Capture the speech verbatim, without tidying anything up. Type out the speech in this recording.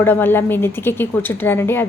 వల్ల మీ నెత్తికెక్కి కూర్చుంటున్నానండి.